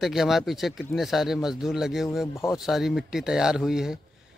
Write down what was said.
कि हमारे पीछे कितने सारे मजदूर लगे हुए हैं, बहुत सारी मिट्टी तैयार हुई है।